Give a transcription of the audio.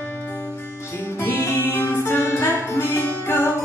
She means to let me go.